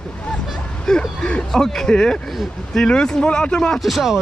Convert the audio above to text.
Okay, die lösen wohl automatisch aus.